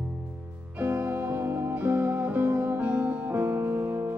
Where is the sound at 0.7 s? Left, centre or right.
Right.